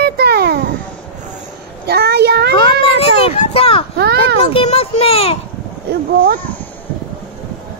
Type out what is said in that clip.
था। यहाँ हाँ, मैंने देखा था। हाँ। कीमत में ये बहुत।